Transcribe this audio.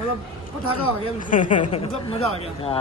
मतलब पटाखा आ गया बिल्कुल, मतलब मजा आ गया।